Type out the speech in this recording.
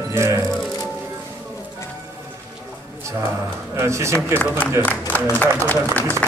예. 자, 지신께서도 이제 잘 보살펴 주시고.